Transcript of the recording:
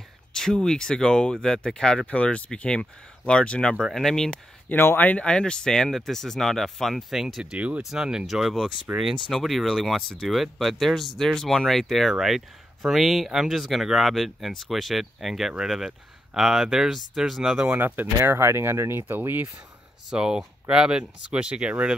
2 weeks ago that the caterpillars became large in number. And I mean, you know, I understand that this is not a fun thing to do. It's not an enjoyable experience. Nobody really wants to do it, but there's one right there, right? For me, I'm just gonna grab it and squish it and get rid of it. There's another one up in there hiding underneath the leaf. So grab it, squish it, get rid of it.